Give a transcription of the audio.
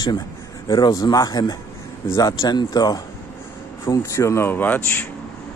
Rozmachem zaczęto funkcjonować.